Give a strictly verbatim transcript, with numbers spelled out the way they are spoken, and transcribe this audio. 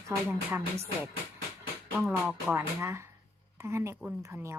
เขายังทำไม่เสร็จ ต้องรอก่อนนะคะ ทั้งในอุ่นข้าวเหนียว